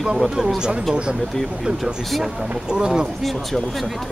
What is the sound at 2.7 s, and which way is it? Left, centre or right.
Speech, centre.